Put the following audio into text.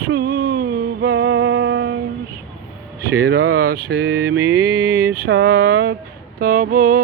সুবাস, সে রসে মিশাক তব।